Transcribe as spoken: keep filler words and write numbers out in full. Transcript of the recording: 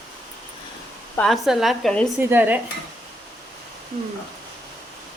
Parcel ಹಾಕಿ ಕಳಿಸಿದ್ದಾರೆ. ಹ್ಞೂ.